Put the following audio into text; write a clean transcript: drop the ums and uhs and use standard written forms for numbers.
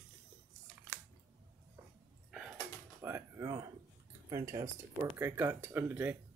But, oh, fantastic work I got done today.